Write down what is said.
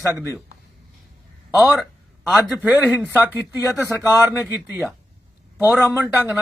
سکدے ہو۔ اور اج فیر ہنسا کیتی آ تے سرکار نے کیتی آ، پرامن ڈھنگ نال۔